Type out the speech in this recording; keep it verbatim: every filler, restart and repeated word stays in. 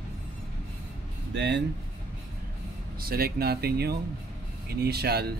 Then, select natin yung initial.